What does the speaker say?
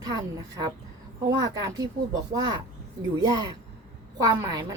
ท่านนะครับ เพราะว่าการที่พูดบอกว่าอยู่ยาก ความหมายมัน